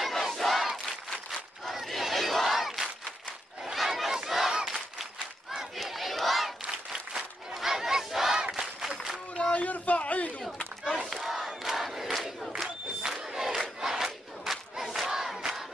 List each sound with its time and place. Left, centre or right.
0.0 s battle cry: centre
4.5 s crowd: centre
5.8 s battle cry: centre
6.6 s applause: right
7.5 s battle cry: centre
8.4 s battle cry: right
9.3 s a sound: left
11.0 s crowd: centre